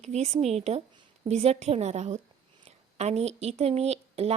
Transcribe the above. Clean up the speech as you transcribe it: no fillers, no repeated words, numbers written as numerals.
20 मिनिटं भिजत ठेवणार आहोत. आणि इथं मी